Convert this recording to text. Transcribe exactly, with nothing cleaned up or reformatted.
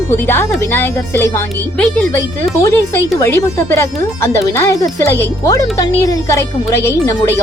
புதிதாக விநாயகர் சிலை வாங்கி வீட்டில் வைத்து பூஜை செய்து வழிபட்ட பிறகு அந்த விநாயகர் சிலையை ஓடும் தண்ணீரில் கரைக்கும் முறையை நம்முடைய.